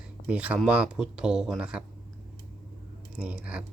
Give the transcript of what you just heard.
มีคำว่าพุทโธนะครับ นี่นะครับ